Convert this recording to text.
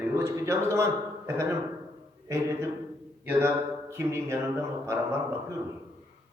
Yola çıkacağımız zaman efendim ehliyetim ya da kimliğim yanında mı, param var mı bakıyoruz.